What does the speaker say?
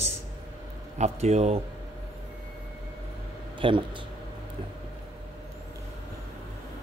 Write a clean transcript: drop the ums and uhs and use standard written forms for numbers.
After your payment. Yeah.